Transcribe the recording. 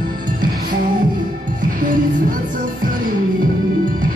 Hey, but it's not so funny to me.